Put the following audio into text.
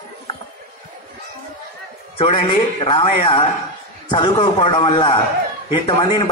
చూడండి, రామయ్య చదువుకోకపోవడం వల్ల ఇంతమందిని.